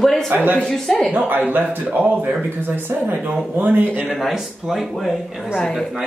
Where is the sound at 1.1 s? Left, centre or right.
Right.